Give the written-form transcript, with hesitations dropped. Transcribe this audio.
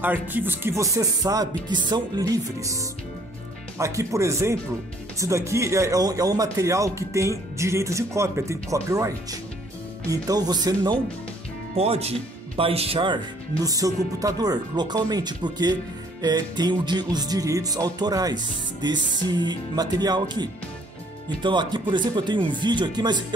Arquivos que você sabe que são livres. Aqui, por exemplo, isso daqui é um material que tem direito de cópia, tem copyright. Então você não pode baixar no seu computador localmente, porque tem os direitos autorais desse material aqui. Então aqui, por exemplo, eu tenho um vídeo aqui, mas